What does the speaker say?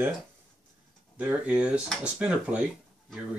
There is a spinner plate. Here we